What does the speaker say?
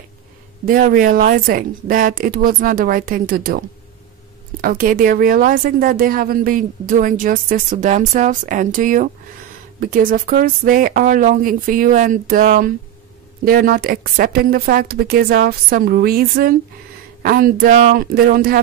They are realizing that it was not the right thing to do. Okay, they are realizing that they haven't been doing justice to themselves and to you, because of course they are longing for you, and they are not accepting the fact because of some reason, and they don't have